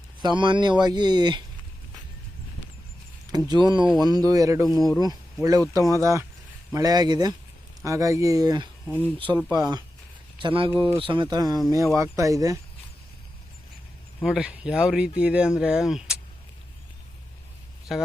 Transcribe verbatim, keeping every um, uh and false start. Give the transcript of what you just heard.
ಸಾಮಾನ್ಯವಾಗಿ ಜೂನು ಒಂದು, ಎರಡು, ಮೂರು ಒಳ್ಳೆ ಉತ್ತಮವಾದ ಮಳೆಯಾಗಿದೆ. ಹಾಗಾಗಿ ಒಂದು ಸ್ವಲ್ಪ ಚೆನ್ನಾಗೂ ಸಮೇತ ಮೇವು ಆಗ್ತಾ ಇದೆ. ನೋಡ್ರಿ, ಯಾವ ರೀತಿ ಇದೆ ಅಂದರೆ.